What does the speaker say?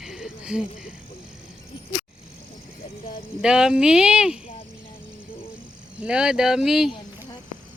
Tapos ang dami, Dami. dami namin doon. Lo, dami. Lahat.